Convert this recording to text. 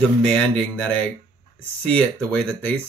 Demanding that I see it the way that they